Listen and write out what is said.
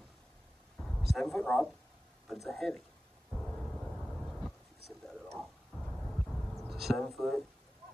7-foot rod, but it's a heavy. If you can see that at all. It's a 7 foot.